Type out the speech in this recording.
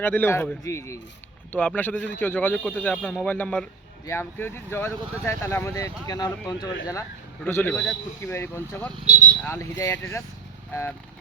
টাকা দিলেও হবে। জি জি জি। তো আপনার সাথে যদি কেউ যোগাযোগ করতে চায়, আপনার মোবাইল নাম্বার? যে কেউ যদি যোগাযোগ করতে চায় তাহলে আমাদের ঠিকানা হলো পঞ্চগড় জেলা, রজনী রজনী বাজার, ফুটকিবাড়ি, পঞ্চগড়, আল হিদায়া ট্রেডার্স।